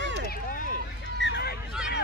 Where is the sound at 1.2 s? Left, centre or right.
Left.